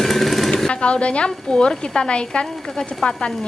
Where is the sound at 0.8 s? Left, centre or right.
Left.